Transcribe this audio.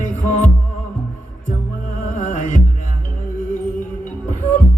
ขอ จะว่าอย่างไร